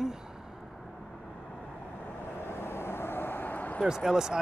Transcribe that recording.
There's Ellis.